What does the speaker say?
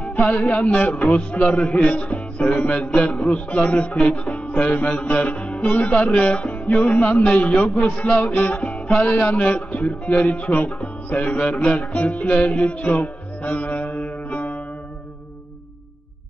İtalyanı, Rusları hiç sevmezler, Rusları hiç sevmezler. Bulgarı, Yunan'ı, Yugoslav, İtalyanı, Türkleri çok severler, Türkleri çok severler.